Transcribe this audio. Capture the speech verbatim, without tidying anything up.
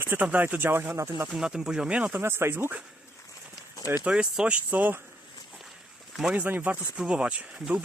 Chcę tam dalej to działać na, na, tym, na, tym, na tym poziomie, natomiast Facebook to jest coś, co moim zdaniem warto spróbować. Byłby